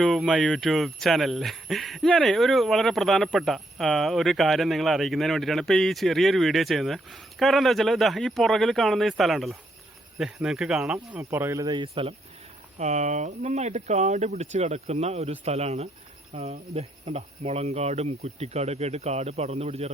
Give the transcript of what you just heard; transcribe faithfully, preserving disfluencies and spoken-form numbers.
To my YouTube channel. ഞാൻ ഒരു വളരെ പ്രധാനപ്പെട്ട ആ, ഒരു കാര്യം നിങ്ങളെ അറിയിക്കുന്നതിന് വേണ്ടിയിട്ടാണ് ഇപ്പോൾ ഈ ചെറിയൊരു വീഡിയോ ചെയ്യുന്നത്. കാരണം എന്താ വെച്ചാൽ, ഇതാ ഈ പുറകിൽ കാണുന്ന ഈ സ്ഥലമുണ്ടല്ലോ, ദേ നിങ്ങൾക്ക് കാണാം പുറകിൽ ഈ സ്ഥലം ആ, നന്നായിട്ട് കാട് പിടിച്ച് കിടക്കുന്ന ഒരു സ്ഥലമാണ്. ഇതേ കണ്ടോ, മുളങ്കാടും കുറ്റിക്കാടൊക്കെ ആയിട്ട് കാട് പടർന്ന് പിടിച്ച്.